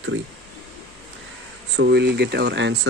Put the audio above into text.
3. So we'll get our answer.